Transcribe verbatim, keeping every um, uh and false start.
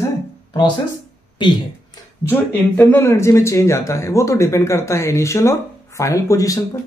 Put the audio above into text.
है, process P है। जो इंटरनल एनर्जी में चेंज आता है वो तो डिपेंड करता है इनिशियल और फाइनल पोजीशन पर।